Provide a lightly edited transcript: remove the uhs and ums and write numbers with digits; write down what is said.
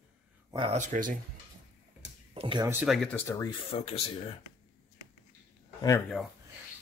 Wow, that's crazy. Okay, let me see if I can get this to refocus here. There we go.